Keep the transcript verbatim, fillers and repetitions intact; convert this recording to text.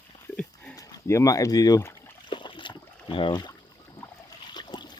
เยอะมาก FC ดู นะครับ